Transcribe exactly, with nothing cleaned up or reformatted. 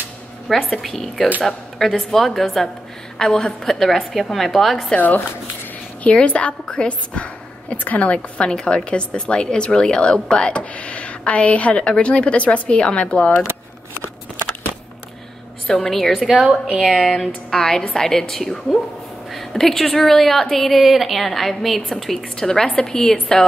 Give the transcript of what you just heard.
recipe goes up, or this vlog goes up, I will have put the recipe up on my blog. So here's the apple crisp. It's kind of like funny colored because this light is really yellow, but I had originally put this recipe on my blog so many years ago, and I decided to, ooh, the pictures were really outdated and I've made some tweaks to the recipe, so.